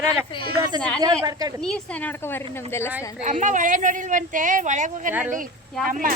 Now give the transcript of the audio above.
ನೀವು ಸ್ನಾನ ಮಾಡ್ಕೊ ಬರ್ರಿ, ನಮ್ದೆಲ್ಲ ಸ್ನಾನ. ಅಮ್ಮ ಹೊಳೆ ನೋಡಿಲ್ವಂತೆ, ಒಳಗೆ ಹೋಗೋಣ ಅಮ್ಮ.